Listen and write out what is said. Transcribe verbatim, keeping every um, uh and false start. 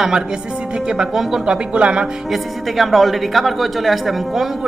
আমার এসএসসি থেকে বা কোন কোন টপিকগুলো আমার এসএসসি থেকে আমরা অলরেডি কভার করে চলে আসছে এবং কোনগুলো।